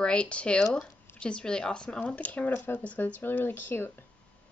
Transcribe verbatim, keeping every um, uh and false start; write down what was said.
Bright too, which is really awesome. I want the camera to focus because it's really, really cute.